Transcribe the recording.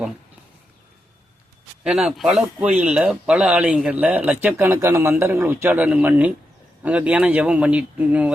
ஏன்னா பல கோயிலில் பல ஆலயங்களில் லட்சக்கணக்கான மந்திரங்கள் உச்சாடனம் பண்ணி அங்கே தியானம் ஜபம் பண்ணிட்டு.